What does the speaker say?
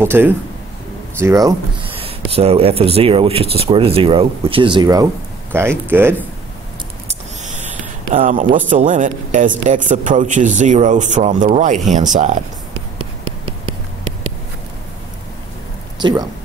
To 0. So f of 0, which is the square root of 0, which is 0. Okay, good. What's the limit as x approaches 0 from the right-hand side? 0.